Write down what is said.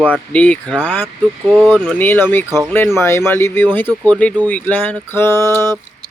วัสดีครับทุกคนวันนี้เรามีของเล่นใหม่มารีวิวให้ทุกคนได้ดูอีกแล้วนะครับ